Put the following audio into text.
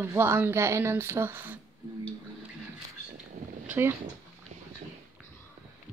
What I'm getting and stuff. So yeah.